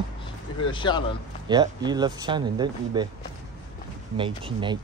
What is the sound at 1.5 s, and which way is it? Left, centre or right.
Speech, centre.